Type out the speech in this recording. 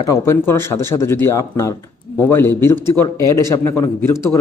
Data open করার সাথে সাথে যদি আপনার মোবাইলে বিরক্তিকর অ্যাড এসে আপনাকে অনেক বিরক্ত করে।